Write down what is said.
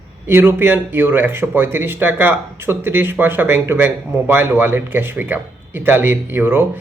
European euro 135 টাকা 36 পয়সা bank to bank mobile wallet cash pick up. ইতালির euro.